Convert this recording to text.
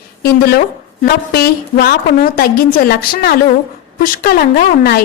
ఇందులో నొప్పి, వాపును తగ్గించే లక్షణాలు పుష్కలంగా ఉన్నాయి.